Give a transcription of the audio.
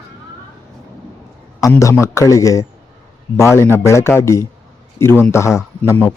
ಅಂಧ ಮಕ್ಕಳಿಗೆ ಬಾಳಿನ ಬೆಳಕಾಗಿ ಇರುವಂತಹ ನಮ್ಮ.